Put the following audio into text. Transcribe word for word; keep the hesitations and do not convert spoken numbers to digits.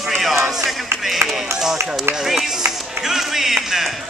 Second place, Okay, yeah. Chris Goodwin.